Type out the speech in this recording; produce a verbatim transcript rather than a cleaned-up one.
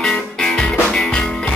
(no speech)